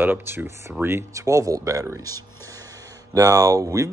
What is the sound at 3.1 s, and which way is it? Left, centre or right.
Speech, right.